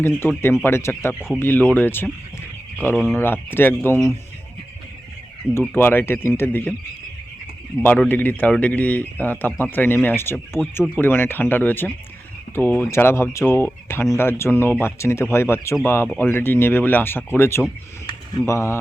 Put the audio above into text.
কিন্তু টেম্পারেচারটা খুবই লো রয়েছে, কারণ রাত্রে একদম 2টো 2:30 3টের দিকে 12 ডিগ্রি 13 ডিগ্রি তাপমাত্রায় নেমে আসছে, প্রচুর পরিমাণে ঠান্ডা রয়েছে। তো যারা ভাবছো ঠান্ডার জন্য বাচ্চা নিতে ভয় পাচ্ছ বা অলরেডি নেবে বলে আশা করেছো বা